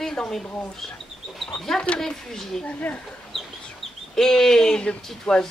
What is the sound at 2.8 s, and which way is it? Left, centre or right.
Speech, left.